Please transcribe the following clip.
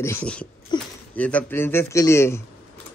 ये सब प्रिंसेस के लिए।